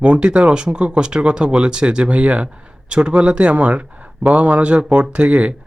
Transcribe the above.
বোনটি তার অসংখ্য কষ্টের কথা বলেছে যে ভাইয়া, ছোটবেলাতে আমার বাবা মারা যাওয়ার পর থেকে